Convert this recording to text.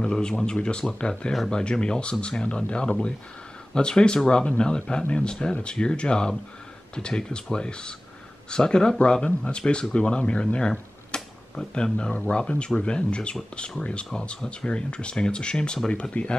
Of those ones we just looked at there by Jimmy Olsen's hand, undoubtedly. Let's face it, Robin, now that Batman's dead, it's your job to take his place. Suck it up, Robin. That's basically what I'm hearing there. But then Robin's Revenge is what the story is called, so that's very interesting. It's a shame somebody put the